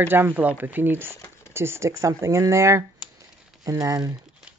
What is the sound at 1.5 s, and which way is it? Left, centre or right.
Speech, right.